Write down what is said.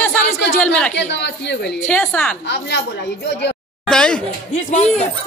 6 साल इसको जेल में रखिए, 6 साल। তাই।